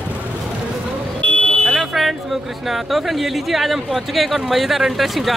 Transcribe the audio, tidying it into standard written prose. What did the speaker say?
Hello friends, मैं कृष्णा। तो friend ये लीजिए, आज हम पहुंच चुके हैं एक और मज़ेदार इंटरेस्टिंग जगह।